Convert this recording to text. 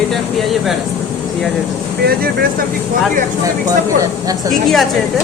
এটা পেঁয়াজের বেরেস্তা। পেঁয়াজের বেরেস্তা আপনি খোয়া ক্ষীর একসঙ্গে মিক্স আপ করো? কি কি আছে এতে?